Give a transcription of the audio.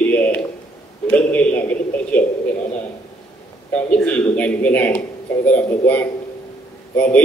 Cổ đông đây là cái mức tăng trưởng có thể nói là cao nhất nhì của ngành ngân hàng trong giai đoạn vừa qua. Và với